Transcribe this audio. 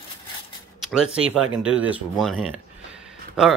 Let's see if I can do this with one hand. All